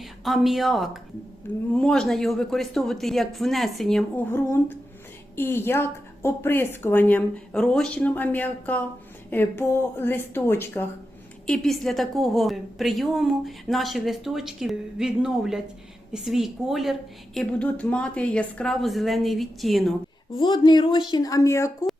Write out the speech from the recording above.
Аміак. Можна його використовувати як внесенням у ґрунт і як оприскуванням розчином аміака по листочках. І після такого прийому наші листочки відновлять свій колір і будуть мати яскраво зелений відтінок. Водний розчин аміаку.